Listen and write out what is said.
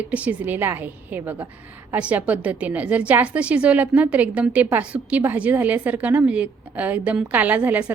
शिजलेलं आहे. हे बघा, अशा पद्धतीनं. जर जास्त शिजवलात ना तर एकदम ते सुकी भाजी झाल्यासारखं ना, म्हणजे एकदम काला झाल्यासारखं.